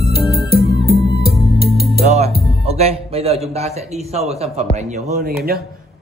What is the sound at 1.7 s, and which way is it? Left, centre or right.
Music, right.